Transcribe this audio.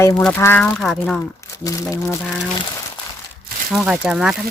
โหระพาเฮาค่ะพี่น้องนี่ใบโหระพาเฮาก็จะมาทำ